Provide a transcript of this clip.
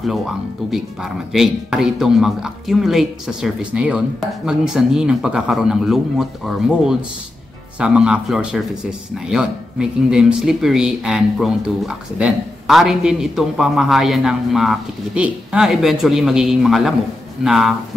Flow ang tubig para ma-drain. Maaari itong mag-accumulate sa surface na iyon at maging sanhi ng pagkakaroon ng lumot or molds sa mga floor surfaces na iyon, making them slippery and prone to accident. Maaari din itong pamahayan ng mga kitikiti na eventually magiging mga lamok na.